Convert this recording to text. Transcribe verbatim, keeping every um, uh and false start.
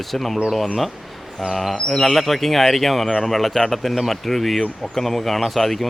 നമ്മളോട് വന്ന് ആ, നല്ല ട്രക്കിംഗ് ആയിരിക്കാം പറഞ്ഞു. കാരണം വെള്ളച്ചാട്ടത്തിന്റെ മറ്റൊരു വ്യൂവും ഒക്കെ നമുക്ക് കാണാൻ സാധിക്കും.